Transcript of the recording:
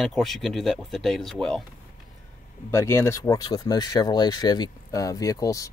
And of course you can do that with the date as well. But again, this works with most Chevrolet, Chevy vehicles.